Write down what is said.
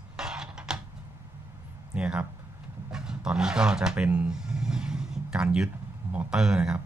เนี่ยครับ ตอนนี้ก็จะเป็นการยึดมอเตอร์นะครับ